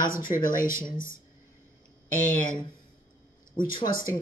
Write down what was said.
And tribulations, and we trust in